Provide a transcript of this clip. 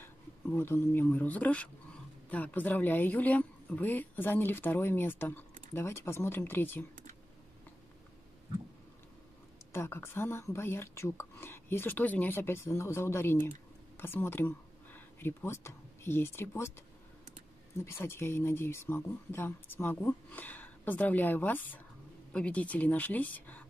Вот он у меня мой розыгрыш. Так, поздравляю, Юлия, вы заняли второе место. Давайте посмотрим третье. Так, Оксана Боярчук. Если что, извиняюсь опять за ударение. Посмотрим репост. Есть репост. Написать я ей, надеюсь, смогу. Да, смогу. Поздравляю вас. Победители нашлись.